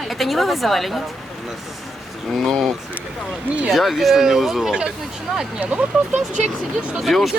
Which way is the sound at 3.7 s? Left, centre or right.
Centre.